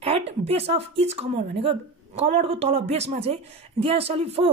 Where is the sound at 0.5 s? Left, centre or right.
Centre.